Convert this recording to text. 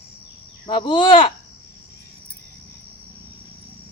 बाबू.